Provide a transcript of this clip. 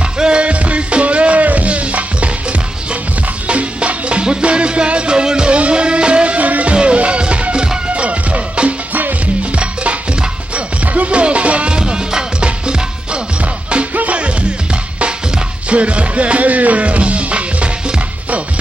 Hey, 640. But to the guys don't know where the ass to go. Come on, Pop. Come on. Sit up there.